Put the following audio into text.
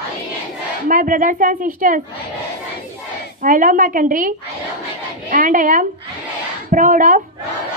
My brothers and sisters. I love my country and I am proud of.